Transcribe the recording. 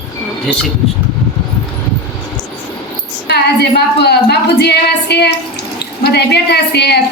જય શ્રી કૃષ્ણ. આજે બાપુજી આવ્યા છે, બધા બેઠા છે.